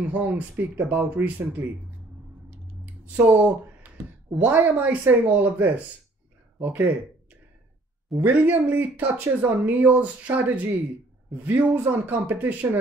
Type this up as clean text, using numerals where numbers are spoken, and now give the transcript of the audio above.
Hong speaked about recently. So why am I saying all of this? Okay. William Li touches on NIO's strategy, views on competition.